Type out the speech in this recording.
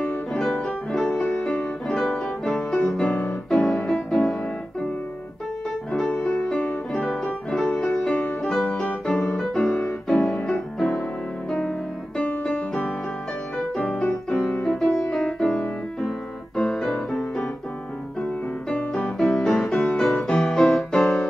(no speech)